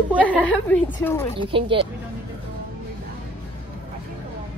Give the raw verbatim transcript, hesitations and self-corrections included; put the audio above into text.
What happened to it? You can get. We don't need to go all the way back. I can go all.